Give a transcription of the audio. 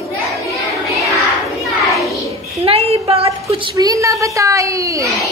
नई बात कुछ भी न बताई।